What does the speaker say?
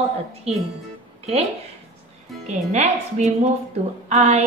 A tin. Okay. Okay, next we move to I.